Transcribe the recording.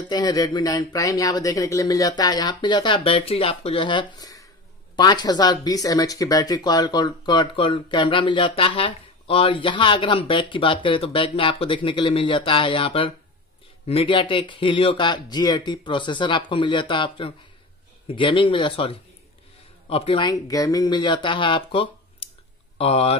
हैं Redmi 9 Prime यहाँ पर देखने के लिए मिल जाता है। यहाँ पे मिल जाता है बैटरी आपको जो है 5020 mAh की battery, quad camera मिल जाता है। और यहाँ अगर हम बैक की बात करें तो बैक में आपको देखने के लिए मिल जाता है यहाँ पर MediaTek Helio का G80 processor आपको मिल जाता है, आपको गेमिंग मिल जाता, सॉरी ऑप्टिमाइज गेमिंग मिल जाता है आपको। और।